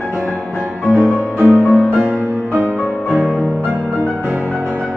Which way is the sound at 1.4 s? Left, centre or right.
Left.